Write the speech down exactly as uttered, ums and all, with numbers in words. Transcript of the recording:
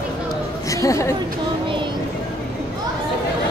Thank you for coming.